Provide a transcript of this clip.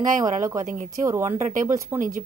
வெங்காயம் ஓரளவுக்கு வதங்கிடுச்சு. ஒரு 1.5 டேபிள் ஸ்பூன் இஞ்சி.